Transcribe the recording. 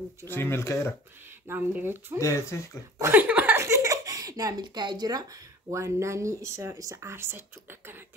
Jira. Si milkaa'eera. Naamni jechuun Deessee. Naa milkaa'ee jira. Waan naanii isa aarsachuudha akkanatti.